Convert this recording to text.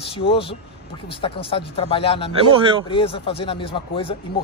Ansioso, porque você está cansado de trabalhar na mesma empresa, fazendo a mesma coisa e morreu.